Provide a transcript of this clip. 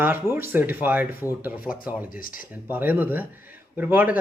Certified foot reflexologist. ഞാൻ പറയുന്നത് ഒരുപാട്.